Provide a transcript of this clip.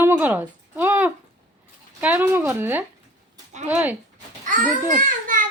নম করস? ও কার নম করে রে? ওই গুডু।